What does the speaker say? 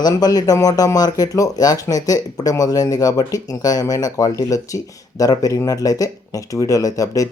Madanapalle tomato మార్కెట్లో action అయితే ఇప్పుడే మొదలైంది కాబట్టి ఇంకా ఏమైనా క్వాలిటీలు వచ్చి ధర పెరిగినట్లయితే నెక్స్ట్ వీడియోలో అయితే అప్డేట్.